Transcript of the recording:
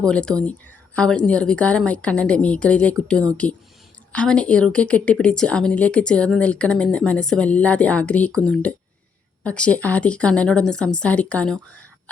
പോലെ തോന്നി. അവൾ നിർവികാരമായി കണ്ണന്റെ മിഴികളിലേക്കുറ്റുനോക്കി. അവനെ ഇറുകെ കെട്ടിപ്പിടിച്ച് അവനിലേക്ക് ചേർന്ന് നിൽക്കണമെന്ന് മനസ്സ് വല്ലാതെ ആഗ്രഹിക്കുന്നുണ്ട്. പക്ഷേ ആദിക്ക് കണ്ണനോടൊന്ന് സംസാരിക്കാനോ.